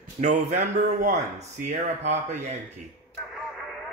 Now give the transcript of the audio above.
November 1, Sierra Papa Yankee.